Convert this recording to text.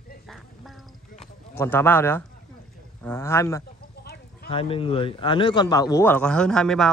8 bao. Còn 8 bao đấy á? À, 20 người. À nữa còn bảo bố bảo là còn hơn 20 bao.